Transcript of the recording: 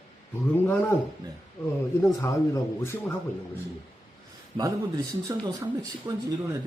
버금가는 네. 이런 사업이라고 의심을 하고 있는 것입니다. 많은 분들이 신천동 310번지 1호에.